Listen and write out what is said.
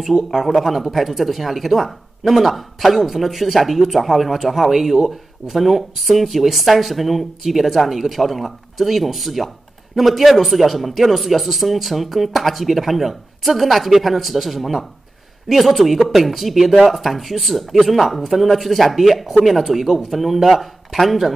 枢，而后的话呢，不排除再度向下离开段。那么呢，它由5分钟趋势下跌，又转化为什么？转化为由5分钟升级为30分钟级别的这样的一个调整了，这是一种视角。那么第二种视角是什么？第二种视角是生成更大级别的盘整。这个更大级别盘整指的是什么呢？例如说走一个本级别的反趋势，例如说呢，5分钟的趋势下跌，后面呢走一个5分钟的盘整。